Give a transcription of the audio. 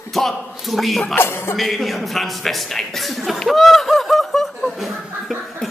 Taught to me by Romanian transvestite.